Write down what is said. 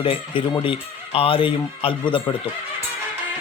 തിരുമുടി ആരെയും അത്ഭുതപ്പെടുത്തും.